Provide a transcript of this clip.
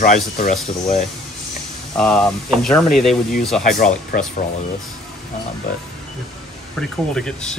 Drives it the rest of the way. In Germany, they would use a hydraulic press for all of this, but pretty cool to get to see.